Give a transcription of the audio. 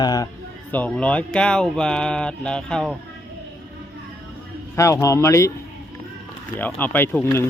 209 บาทแล้วข้าวหอมมะลิ เดี๋ยวเอาไปถุงหนึ่ง